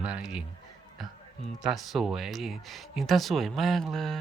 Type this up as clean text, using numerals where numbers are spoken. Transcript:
นะหญิง อ่ะตาสวยหญิงหญิงตาสวยมากเลย